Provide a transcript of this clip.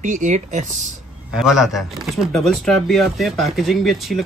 8S वाला आता है। इसमें डबल स्ट्रैप भी आते हैं, पैकेजिंग भी अच्छी लगती।